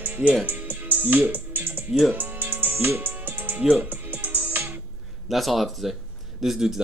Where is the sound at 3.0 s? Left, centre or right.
Right.